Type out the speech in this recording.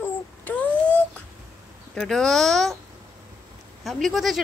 টুক ডোডো, হাবলি কোথায়?